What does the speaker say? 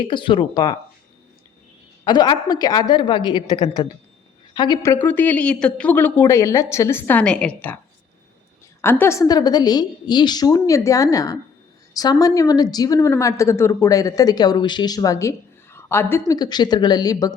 ಏಕಸ್ವರೂಪ, ಅದು ಆತ್ಮಕ್ಕೆ ಆಧಾರವಾಗಿ ಇರ್ತಕ್ಕಂಥದ್ದು. ಹಾಗೆ ಪ್ರಕೃತಿಯಲ್ಲಿ ಈ ತತ್ವಗಳು ಕೂಡ ಎಲ್ಲ ಚಲಿಸ್ತಾನೆ ಇರ್ತಾ. ಅಂಥ ಸಂದರ್ಭದಲ್ಲಿ ಈ ಶೂನ್ಯ ಧ್ಯಾನ ಸಾಮಾನ್ಯವನ್ನು ಜೀವನವನ್ನು ಮಾಡ್ತಕ್ಕಂಥವ್ರು ಕೂಡ ಇರುತ್ತೆ. ಅದಕ್ಕೆ ಅವರು ವಿಶೇಷವಾಗಿ ಆಧ್ಯಾತ್ಮಿಕ ಕ್ಷೇತ್ರಗಳಲ್ಲಿ.